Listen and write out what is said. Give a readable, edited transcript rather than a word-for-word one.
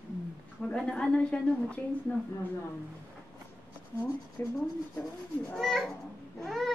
Wag ana-ana siya no, mo change no. No. Oh, kay ba siya? Ah.